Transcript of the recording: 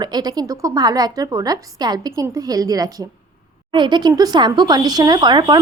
এটা কিন্তু খুব ভালো একটা প্রোডাক্ট, স্ক্যাল্পে কিন্তু হেলদি রাখে। আর এটা কিন্তু শ্যাম্পু কন্ডিশনার করার পর।